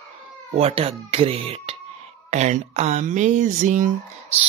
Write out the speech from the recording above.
What a great and amazing.